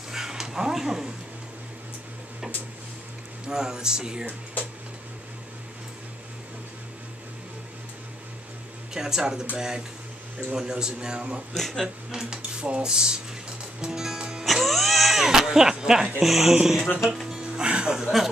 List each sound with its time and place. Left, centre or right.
0.1 s dog: centre
3.4 s music: centre
8.9 s music: centre
10.5 s cutlery: centre
11.5 s speech: centre
12.1 s cutlery: centre
13.7 s music: centre
14.4 s music: centre
15.2 s speech: centre
16.6 s music: centre
17.6 s music: right
17.9 s a sound: centre